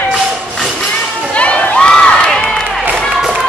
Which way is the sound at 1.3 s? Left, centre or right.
Left.